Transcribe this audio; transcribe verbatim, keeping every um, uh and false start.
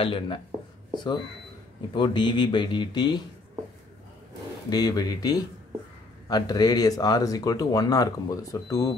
Value என்ன? So இப்போது dv by dt dv by dt at radius r is equal to ஒன்னாக இருக்கும்போது, so two.